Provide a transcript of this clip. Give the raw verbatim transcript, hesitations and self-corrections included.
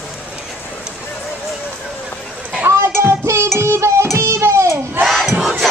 Alberti vive, vive. La lucha.